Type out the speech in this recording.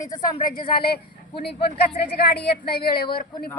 साम्राज्य झाले. कुणी पण कचऱ्याची गाडी येत नाही वेळेवर, कुणी.